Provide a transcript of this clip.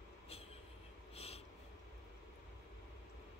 (no speech)